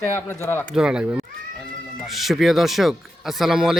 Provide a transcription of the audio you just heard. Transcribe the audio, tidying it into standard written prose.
টাকা আপনার জোড়া লাগবে। জোড়া লাগবে। সুপ্রিয় দর্শক, আসসালামু আলাইকুম।